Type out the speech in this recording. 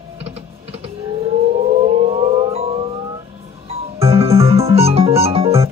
(no speech)